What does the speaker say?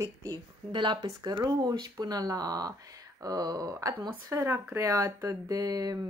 Efectiv, de la pescăruși până la atmosfera creată de